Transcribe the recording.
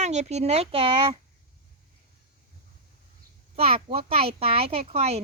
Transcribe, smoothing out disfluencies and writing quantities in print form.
ยายพินเลยแก จากว่าไก่ตายค่อยๆ